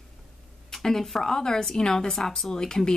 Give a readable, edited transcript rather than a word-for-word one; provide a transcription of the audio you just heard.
And then for others, you know, this absolutely can be